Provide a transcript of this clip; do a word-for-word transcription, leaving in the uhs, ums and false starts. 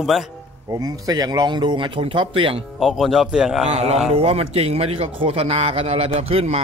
ไหม ผมเสี่ยงลองดูไงชนชอบเสี่ยง อ๋อคนชอบเสี่ยงอ่า ลองดูว่ามันจริงไหมที่เขาโฆษณากันอะไรจะขึ้นมา